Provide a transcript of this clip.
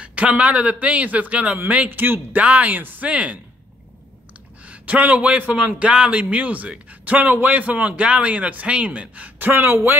Come out of the things that's going to make you die in sin. Turn away from ungodly music. Turn away from ungodly entertainment. Turn away.